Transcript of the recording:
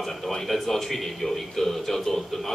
展的话，应该知道去年有一个叫做 The。